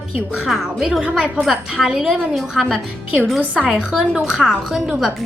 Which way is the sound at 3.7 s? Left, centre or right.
Centre.